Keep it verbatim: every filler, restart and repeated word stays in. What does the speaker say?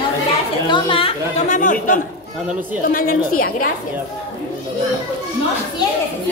Gracias, toma, toma, amor, toma. Ana Lucía. Toma, Ana Lucía, gracias. No, siéntese.